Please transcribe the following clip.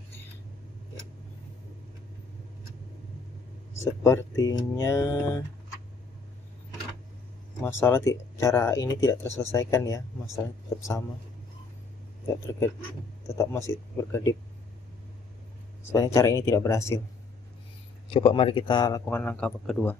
Sepertinya masalah cara ini tidak terselesaikan ya, masalahnya tetap sama, tetap masih berkedip. Sebenarnya cara ini tidak berhasil. Coba mari kita lakukan langkah kedua.